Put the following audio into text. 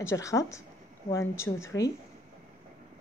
أجر خط 1 2 3.